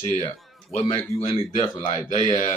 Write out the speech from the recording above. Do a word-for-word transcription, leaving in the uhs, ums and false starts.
Shit, what make you any different? Like, they ass.